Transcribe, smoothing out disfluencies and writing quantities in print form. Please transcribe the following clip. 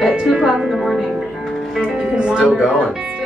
At 2 o'clock in the morning, you can wander Still going.